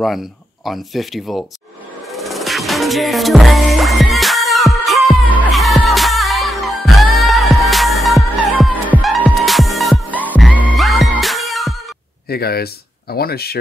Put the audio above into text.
Run on 50 volts. Hey guys, I want to share